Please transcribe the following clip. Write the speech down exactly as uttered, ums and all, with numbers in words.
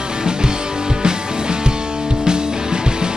(no speech)